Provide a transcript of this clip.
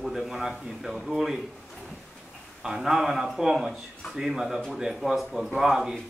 Bude monahinji Teoduli, a nama na pomoć svima da bude Gospod blagi.